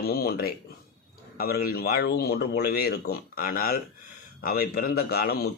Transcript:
ஒன்றே. அவர்களின் வாழ்வும் ஒன்று போலவே இருக்கும். ஆனால் அவை பிறந்த காலம்.